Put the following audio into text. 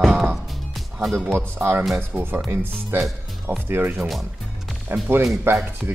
100 watts RMS woofer instead of the original one, and putting back to the